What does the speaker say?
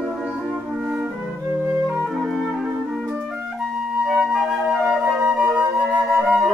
(no speech)